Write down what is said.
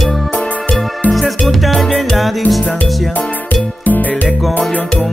Se escucha allá en la distancia el eco de un